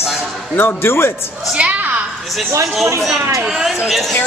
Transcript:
No, do it. Yeah. Is it 125. So it's